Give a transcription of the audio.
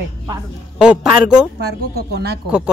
Pargo. Oh, Pargo. Pargo Coconaco.